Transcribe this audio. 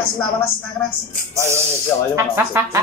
아, 이거는 진짜 마지막 남았어.